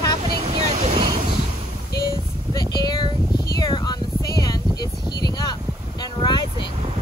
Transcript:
Happening here at the beach is the air here on the sand is heating up and rising.